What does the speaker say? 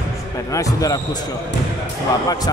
Περνάει στον Τερακούσιο. Τον Μπαμπά.